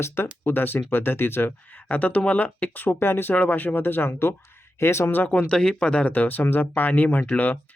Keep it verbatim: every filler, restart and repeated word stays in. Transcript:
असतं उदासीन पद्धतीचं. आता तुम्हाला एक सोप्या आणि सरळ भाषेमध्ये सांगतो. हे समजा कोणतंही पदार्थ, समजा पाणी म्हटलं.